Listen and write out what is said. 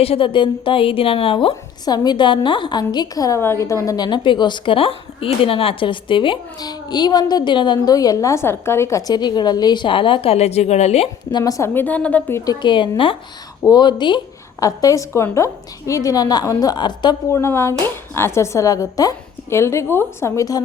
ದೇಶದಾದ್ಯಂತ ಈ ದಿನ ನಾವು ಸಂವಿಧಾನ ಅಂಗೀಕಾರವಾಗಿದ್ದ ಒಂದು ನೆನಪಿಗೋಸ್ಕರ ಈ ದಿನನ ಆಚರಿಸ್ತೀವಿ. ಈ ಒಂದು ದಿನದಂದು ಎಲ್ಲ ಸರ್ಕಾರಿ ಕಚೇರಿಗಳಲ್ಲಿ, ಶಾಲಾ ಕಾಲೇಜುಗಳಲ್ಲಿ ನಮ್ಮ ಸಂವಿಧಾನದ ಪೀಠಿಕೆಯನ್ನು ಓದಿ ಅರ್ಥೈಸ್ಕೊಂಡು ಈ ದಿನನ ಒಂದು ಅರ್ಥಪೂರ್ಣವಾಗಿ ಆಚರಿಸಲಾಗುತ್ತೆ. ಎಲ್ರಿಗೂ ಸಂವಿಧಾನ.